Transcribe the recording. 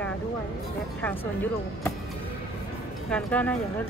กาด้วยและทางโซนยุโรป งานก้าวหน้าอย่างรวด